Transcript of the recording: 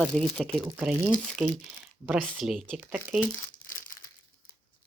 Дивіться, який український браслетик такий.